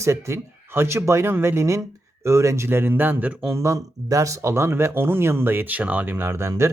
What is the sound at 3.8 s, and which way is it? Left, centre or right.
Speech, right.